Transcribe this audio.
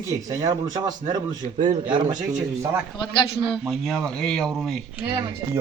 Ki sen yarın buluşamazsın. Nereye buluşuyorsun? Yarın maça gideceğiz biz salak. Kapat gel şunu. Manyağa bak ey yavrum ey. Nereye maça?